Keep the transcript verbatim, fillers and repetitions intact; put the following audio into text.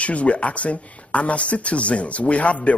Issues we're asking, and as citizens, we have the